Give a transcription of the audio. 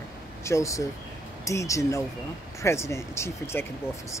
Joseph diGenova, President and Chief Executive Officer.